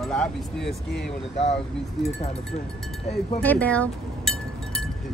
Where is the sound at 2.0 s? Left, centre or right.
Left.